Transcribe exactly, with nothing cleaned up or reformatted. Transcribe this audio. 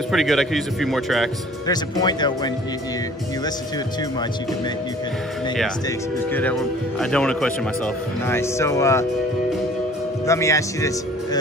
It's pretty good. I could use a few more tracks. There's a point though when you, you, you listen to it too much, you could make you could make Yeah. mistakes. It was good at one. I don't want to question myself. Nice. So uh, let me ask you this.